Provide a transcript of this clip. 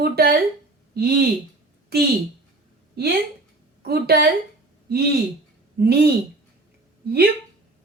கூட்டல் ஈ தி, இந்த் கூட்டல் ஈ நீ, இப்.